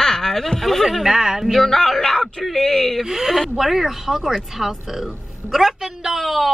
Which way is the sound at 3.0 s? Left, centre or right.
Centre.